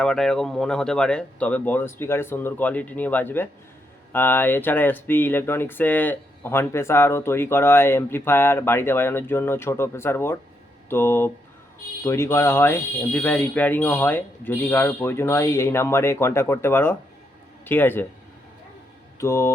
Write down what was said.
ফাটা এরকম মনে হতে পারে, তবে বড় স্পিকারে সুন্দর কোয়ালিটি নিয়ে বাজবে। এছাড়া এসপি ইলেকট্রনিক্সে হর্ন প্রেসারও তৈরি করা হয়, এমপ্লিফায়ার বাড়িতে বাজানোর জন্য ছোটো প্রেসার বোর্ড তো তৈরি করা হয়, এমপ্লিফায়ার রিপেয়ারিংও হয়। যদি কারোর প্রয়োজন হয় এই নাম্বারে কন্ট্যাক্ট করতে পারো, ঠিক আছে। তো।